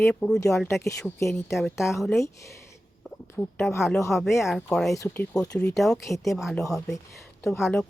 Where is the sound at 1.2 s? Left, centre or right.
Left.